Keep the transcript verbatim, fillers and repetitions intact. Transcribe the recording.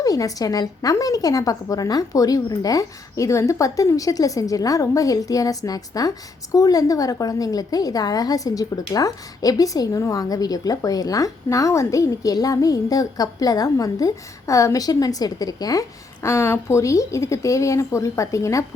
Venus channel. நம்ம இன்றைக்கி என்ன பார்க்க போகிறோன்னா பொரி உருண்டை. இது வந்து பத்து நிமிஷத்தில் செஞ்சிடலாம். ரொம்ப ஹெல்த்தியான ஸ்நாக்ஸ் தான். ஸ்கூல்லேருந்து வர குழந்தைங்களுக்கு இதை அழகாக செஞ்சு கொடுக்கலாம். எப்படி செய்யணும்னு வாங்க வீடியோக்குள்ளே போயிடலாம். நான் வந்து இன்றைக்கி எல்லாமே இந்த கப்பில் தான் வந்து மெஷர்மெண்ட்ஸ் எடுத்திருக்கேன். பொரி இதுக்கு தேவையான பொருள் பார்த்திங்கன்னா.